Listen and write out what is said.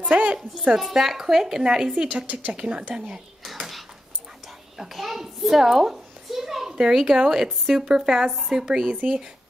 That's it. So it's that quick and that easy. Check, check, check. You're not done yet. You're not done. Okay. So there you go. It's super fast, super easy.